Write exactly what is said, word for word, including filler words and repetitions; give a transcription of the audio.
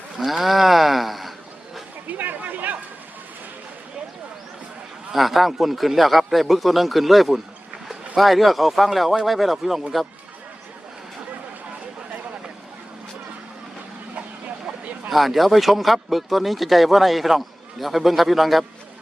อ่า อ่าทางปุ่นขึ้นแล้วครับได้บึกตัวหนึงขึ้นเลยปุ่น พายเรือเขาฟังแล้วไว้ไว้ไปแล้วพี่น้องคุณครับ อ่าเดี๋ยวไปชมครับบึกตัวนี้จะใจว่าไงพี่น้องเดี๋ยวไปเบิ้งครับพี่น้องครับ